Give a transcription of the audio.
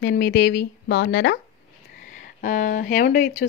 నేను మీ దేవి. బాగున్నారా? ఏమండో ఇది.